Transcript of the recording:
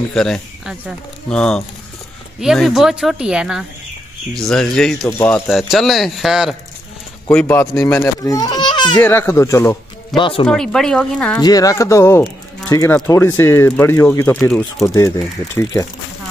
करें। अच्छा। हाँ। ये भी बहुत छोटी है ना। यही तो बात है। चलें खैर कोई बात नहीं, मैंने अपनी ये रख दो, चलो बात सुनो, थोड़ी बड़ी होगी ना, ये रख दो। ठीक है ना, थोड़ी सी बड़ी होगी तो फिर उसको दे देंगे, ठीक है।